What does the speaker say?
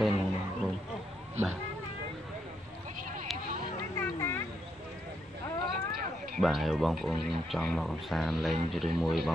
បងប្អូនបាទបាទបងប្អូនចង់មកកម្សាន្តលេងឬមួយបង។